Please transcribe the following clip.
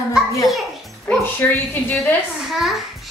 Up here. Are you sure you can do this? Uh-huh.